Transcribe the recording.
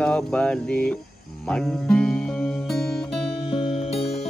Balik mandi.